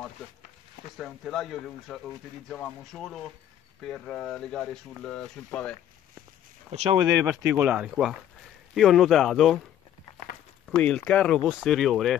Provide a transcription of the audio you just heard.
Questo è un telaio che utilizzavamo solo per legare sul pavè. Facciamo vedere i particolari qua. Io ho notato qui il carro posteriore.